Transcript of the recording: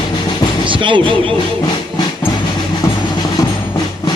Scout.